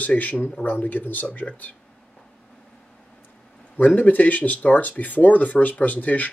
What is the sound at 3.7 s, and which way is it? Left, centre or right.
Speech, left.